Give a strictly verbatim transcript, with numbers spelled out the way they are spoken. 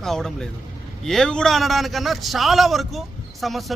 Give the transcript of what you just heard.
కావడం లేదు. ఏవి కూడా అనడానికన్నా చాలా వరకు సమస్యలు.